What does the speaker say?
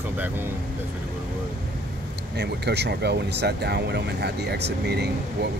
Come back home. That's really what it was. And with Coach Norvell, when you sat down with him and had the exit meeting, what